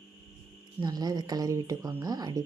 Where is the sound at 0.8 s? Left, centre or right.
Centre.